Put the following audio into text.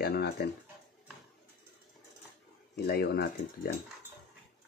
Ano natin. Ilayo natin to dyan.